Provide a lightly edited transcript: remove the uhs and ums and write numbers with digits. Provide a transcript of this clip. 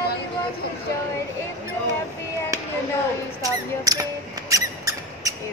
Want to show it. If you're happy and you know you stomp your feet.